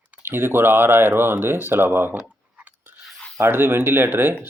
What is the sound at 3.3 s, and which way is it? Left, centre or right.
Speech, right.